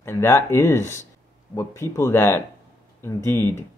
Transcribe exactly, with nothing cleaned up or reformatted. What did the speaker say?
And that is what people that indeed